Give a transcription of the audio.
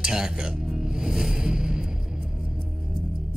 Attack.